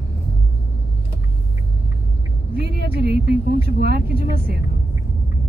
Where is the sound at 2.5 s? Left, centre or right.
Right.